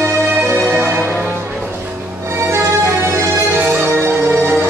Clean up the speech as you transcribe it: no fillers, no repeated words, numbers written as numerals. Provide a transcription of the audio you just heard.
(no speech)